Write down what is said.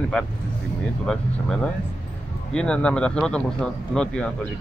Υπάρχει αυτή τη στιγμή, τουλάχιστον σε μένα, είναι να μεταφερόταν προς τα νότια-ανατολικά.